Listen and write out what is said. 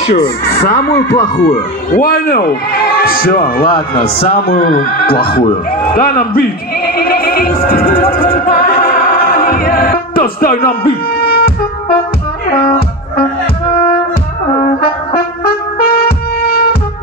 Самую плохую? Why no? Все, ладно, самую плохую. Дай нам бит. Достай нам бит.